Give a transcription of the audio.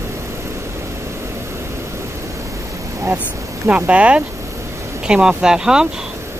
That's not bad. Came off that hump.